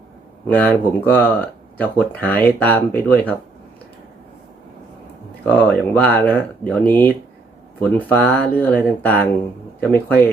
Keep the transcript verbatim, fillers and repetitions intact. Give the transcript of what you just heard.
งานผมก็จะหดหายตามไปด้วยครับ ก็อย่างว่านะ เดี๋ยวนี้ ฝนฟ้าหรืออะไรต่างๆ จะไม่ค่อย